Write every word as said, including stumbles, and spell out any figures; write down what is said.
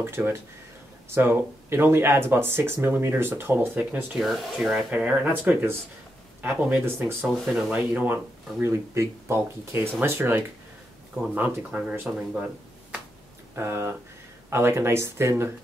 To it. So it only adds about six millimeters of total thickness to your to your iPad Air, and that's good because Apple made this thing so thin and light. You don't want a really big bulky case unless you're like going mountain climbing or something. But uh, I like a nice thin.